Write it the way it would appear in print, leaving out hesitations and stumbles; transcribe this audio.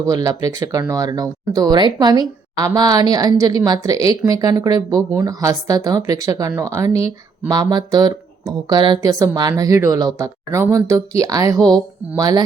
बोलला प्रेक्षकांनो अर्णव तो, राईट मामी? मामा आणि अंजली मात्र एकमेकांकडे बघून हसतात प्रेक्षकांनो, आणि मामा तर होकारार्थी असं मानही डोलावतात. अर्णव म्हणतो की I hope मला.